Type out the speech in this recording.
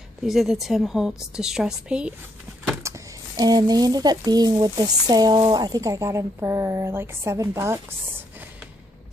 These are the Tim Holtz Distress Paint. And they ended up being with the sale, I think I got them for like $7.